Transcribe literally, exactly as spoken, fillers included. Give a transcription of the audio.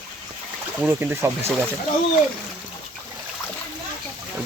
পুরো কিন্তু সব ভেসে গেছে।